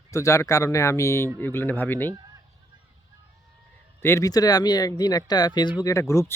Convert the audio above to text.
তো যার কারণে আমি এগুলো নিয়ে ভাবি নাই। তো এর ভিতরে আমি একদিন একটা ফেসবুকে একটা গ্রুপ।